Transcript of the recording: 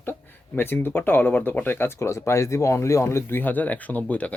Matching dupatta, all over দোপাট্টায় কাজ করা আছে। প্রাইস দিব অনলি অনলি 2190 টাকা।